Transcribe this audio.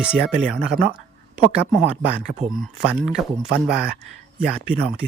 เสียไปแล้วนะครับเนาะพอกลับมาหอดบ้านครับผมฝันครับผมฝันว่าญาติพี่น้องที่